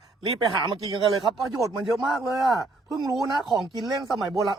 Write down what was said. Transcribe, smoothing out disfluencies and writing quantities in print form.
รีบไปหามากินกันเลยครับ ประโยชน์มันเยอะมากเลยอะเพิ่งรู้นะของกินเล่นสมัยโบราณ